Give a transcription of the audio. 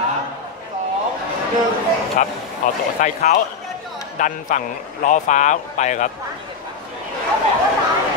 ครับเอาตัวใส่เขา ดันฝั่งล้อฟ้าไปครับ